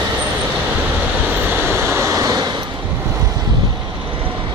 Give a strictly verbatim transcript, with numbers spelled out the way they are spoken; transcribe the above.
(no speech)